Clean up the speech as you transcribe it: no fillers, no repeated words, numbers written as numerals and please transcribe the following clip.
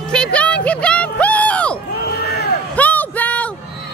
Keep going, keep going, pull! Pull, Belle!